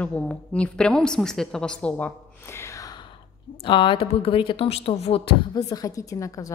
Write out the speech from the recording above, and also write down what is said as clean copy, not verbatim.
Живому. Не в прямом смысле этого слова, а это будет говорить о том, что вот вы захотите наказать.